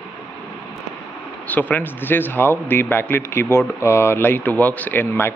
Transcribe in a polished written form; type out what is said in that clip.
So friends, this is how the backlit keyboard light works in Mac.